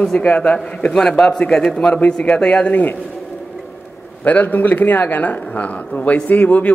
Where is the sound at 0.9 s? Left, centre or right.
Centre.